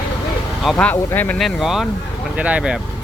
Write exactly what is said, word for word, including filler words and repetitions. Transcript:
เอาผ้าอุดให้มันแน่นก่อน มันจะได้แบบ